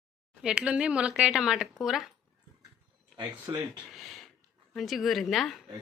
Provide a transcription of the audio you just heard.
ఎట్లుంది ములక్కాయ టమాటా కూర? ఎక్సలెంట్. మంచిగా కూరిందా?